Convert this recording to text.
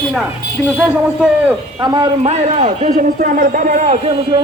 না, কিন্তু যে সমস্ত আমার মায়েরা, যে সমস্ত আমার বাবারা, যে সমস্ত।